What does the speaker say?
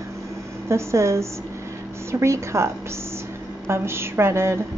This is 3 cups of shredded